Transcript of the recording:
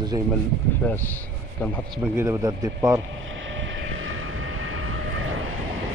جاي من فاس، كان محطة بنكري دابا دار départ.